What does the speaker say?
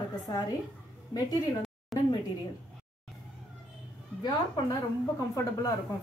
இருக்க sorry material வந்து material. Wear பண்ணால் ரொம்ப கம்ஃபர்டபுளாக இருக்கும்.